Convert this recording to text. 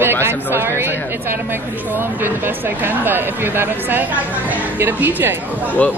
Like, I'm sorry, it's out of my control. I'm doing the best I can, but if you're that upset, get a PJ. What?